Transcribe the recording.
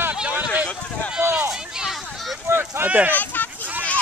Right there.